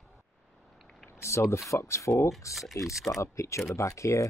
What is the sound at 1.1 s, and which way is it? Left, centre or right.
Speech, left.